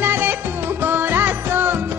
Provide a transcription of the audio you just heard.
De tu corazón.